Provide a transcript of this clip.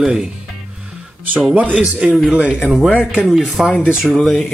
Relay. So what is a relay and where can we find this relay